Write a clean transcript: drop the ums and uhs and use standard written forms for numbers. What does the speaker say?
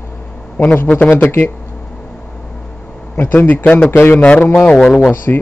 Bueno, supuestamente aquí me está indicando que hay un arma o algo así.